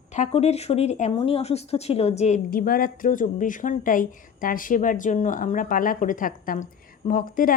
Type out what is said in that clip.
ঠাকুরের শরীর এমনই অসুস্থ ছিল যে দিবারাত্র 24 ঘন্টাই তার সেবার জন্য আমরা পালা করে থাকতাম। ভক্তেরা।